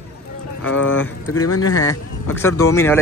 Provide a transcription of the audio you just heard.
तकरीबन जो है अक्सर 2 महीने वाले।